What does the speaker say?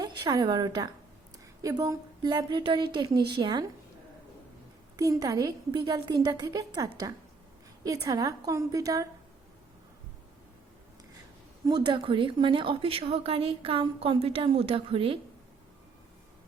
12:30 এবং laboratory technician 3 তারিখ বিকাল 3টা থেকে 4টা। এছাড়া কম্পিউটার মুদ্রাক্ষরিক মানে অফিস সহকারী কাম কম্পিউটার মুদ্রাক্ষরিক।